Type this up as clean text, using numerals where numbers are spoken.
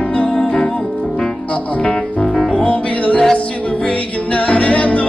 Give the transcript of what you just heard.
No. Won't be the last to be reunited. No.